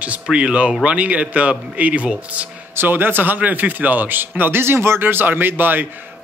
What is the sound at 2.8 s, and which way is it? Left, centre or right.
A man's voice, right.